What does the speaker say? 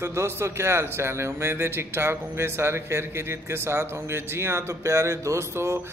तो दोस्तों क्या हाल चाल है, उम्मीद है ठीक ठाक होंगे, सारे खैर खैरियत के साथ होंगे। जी हाँ, तो प्यारे दोस्तों,